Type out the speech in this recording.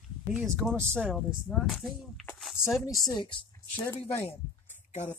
He is going to sell this 1976 Chevy van. Got a